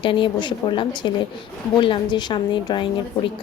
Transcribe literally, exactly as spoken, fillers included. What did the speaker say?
নিয়ে বসে পড়লাম। ছেলের বললাম যে সামনে ড্রয়িংয়ের পরীক্ষা।